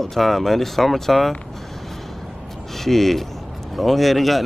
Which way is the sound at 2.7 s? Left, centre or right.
Centre.